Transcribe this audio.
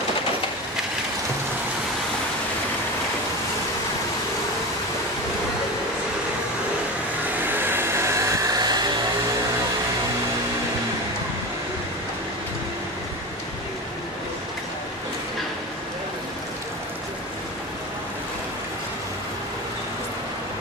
(no speech)